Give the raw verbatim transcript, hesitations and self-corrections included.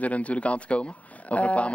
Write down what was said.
Er natuurlijk aan te komen. Over een paar